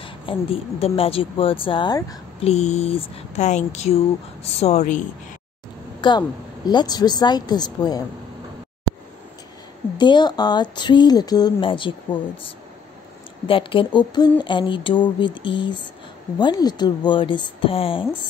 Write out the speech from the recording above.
And the magic words are please, thank you, sorry. Come, let's recite this poem. There are three little magic words that can open any door with ease. One little word is thanks.